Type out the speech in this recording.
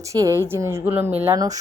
এই জিনিসগুলো মেলানো।